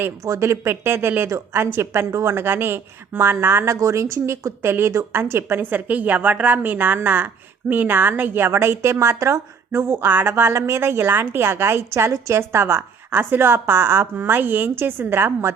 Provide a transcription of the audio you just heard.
వదిలిపెట్టేదే లేదు అని చెప్పంటూ అనగానే, మా నాన్న గురించి నీకు తెలియదు అని చెప్పనేసరికి, ఎవడ్రా మీ నాన్న? మీ నాన్న ఎవడైతే మాత్రం నువ్వు ఆడవాళ్ళ మీద ఇలాంటి అఘాయిత్యాలు చేస్తావా? అసలు ఆ అమ్మాయి ఏం చేసిందిరా?